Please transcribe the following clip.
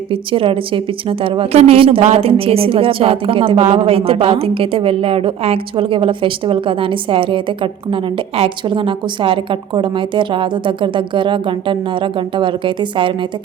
చేపించి రెడీ చేపించిన తర్వాత ఇక నేను బాతింగ్ చేసి వచ్చాక మా బావ అయితే బాతింగ్ అయితే వెళ్ళాడు. యాక్చువల్గా ఇవాళ ఫెస్టివల్ కదా అని శారీ అయితే కట్టుకున్నానండి. యాక్చువల్గా నాకు శారీ కట్టుకోవడం అయితే రాదు. దగ్గర దగ్గర గంటన్నర గంట వరకు అయితే శారీని అయితే.